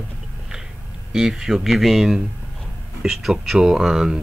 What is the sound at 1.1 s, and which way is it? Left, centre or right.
Speech, centre.